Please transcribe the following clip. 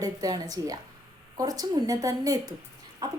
എത്തുകയാണ് ചെയ്യുക. കുറച്ച് മുന്നേ തന്നെ എത്തും. അപ്പോൾ.